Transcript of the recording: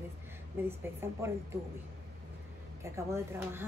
Me dispensan por el tubi, que acabo de trabajar.